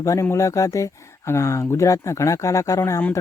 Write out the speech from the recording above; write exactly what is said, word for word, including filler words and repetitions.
મુલાકાતે ગુજરાતના ઘણા કલાકારોને આમંત્રણ.